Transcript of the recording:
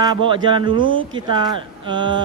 Bawa jalan dulu, kita.